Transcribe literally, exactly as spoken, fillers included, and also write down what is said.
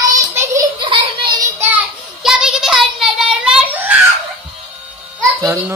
चल।